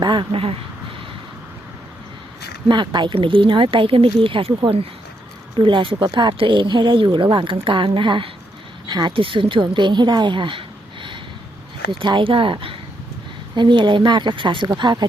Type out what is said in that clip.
บ้างนะคะ มากไปก็ไม่ดีน้อยไปก็ไม่ดีค่ะ ทุกคน ดูแลสุขภาพตัวเองให้ได้อยู่ระหว่างกลางๆนะคะ หาจุดศูนย์ถ่วงตัวเองให้ได้ค่ะ สุดท้ายก็ ไม่มีอะไรมากรักษาสุขภาพค่ะ。